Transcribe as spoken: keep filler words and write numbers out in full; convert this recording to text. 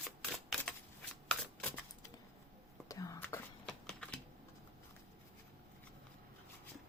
Так.